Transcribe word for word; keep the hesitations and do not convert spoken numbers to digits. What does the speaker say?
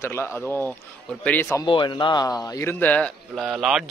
தெரில. அதுவும் ஒரு பெரிய சம்பவம் என்னென்னா, இருந்த லாட்ஜ்.